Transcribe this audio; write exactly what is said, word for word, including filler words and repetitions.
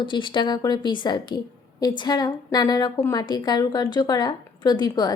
পঁচিশ টাকা করে পিস আর কি। এছাড়াও নানা রকম মাটির কারুকার্য করা প্রদীপও আছে।